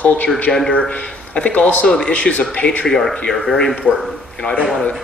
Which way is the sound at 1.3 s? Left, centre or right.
Left.